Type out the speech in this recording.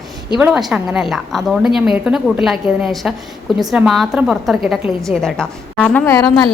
ഇവള് പക്ഷെ അങ്ങനെയല്ല. അതുകൊണ്ട് ഞാൻ മേട്ടുനെ കൂട്ടിലാക്കിയതിന് ശേഷം കുഞ്ഞുസിനെ മാത്രം പുറത്തിറക്കിയിട്ട് ക്ലീൻ ചെയ്തേട്ടോ. കാരണം വേറെ ഒന്നല്ല.